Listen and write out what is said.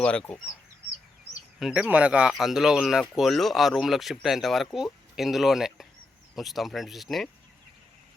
వరకు, అంటే మనకు అందులో ఉన్న కోళ్ళు ఆ రూమ్లోకి షిఫ్ట్ అయ్యేంత వరకు ఇందులోనే ఉంచుతాం ఫ్రెండ్స్ వీటిని.